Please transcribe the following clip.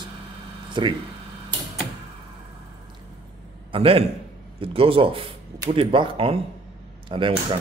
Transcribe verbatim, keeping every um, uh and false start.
Three. And then it goes off. We put it back on, and then we can.